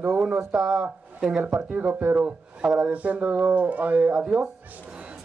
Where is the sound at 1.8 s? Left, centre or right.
Right.